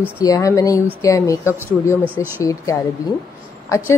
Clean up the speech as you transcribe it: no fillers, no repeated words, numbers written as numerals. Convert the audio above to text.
Use किया है, मैंने यूज़ किया है makeup studio Mrs shade Caribbean. अच्छे।